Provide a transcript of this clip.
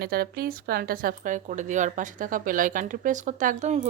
তারা প্লিজ চ্যানেলটা সাবস্ক্রাইব করে দিও, আর পাশে থাকা বেল আইকনটি প্রেস করতে একদমই।